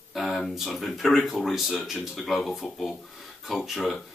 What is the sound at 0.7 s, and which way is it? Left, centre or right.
Speech, centre.